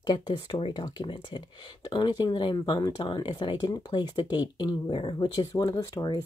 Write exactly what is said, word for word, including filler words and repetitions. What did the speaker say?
get this story documented. The only thing that I'm bummed on is that I didn't place the date anywhere, which is one of the stories.